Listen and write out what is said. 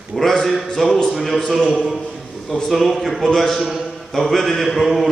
У разі загострення обстановки в подальшому та введення правового